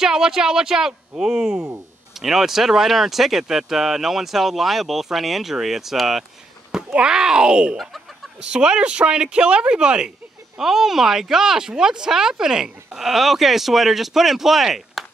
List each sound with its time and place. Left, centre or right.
0.0 s speech: centre
6.9 s speech: centre
7.7 s speech: centre
8.5 s speech: centre
10.6 s speech: centre